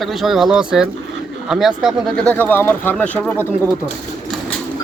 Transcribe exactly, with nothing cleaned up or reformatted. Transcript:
আশা করি সবাই ভালো আছেন। আমি আজকে আপনাদেরকে দেখাবো আমার ফার্মের সর্বপ্রথম কবুতর।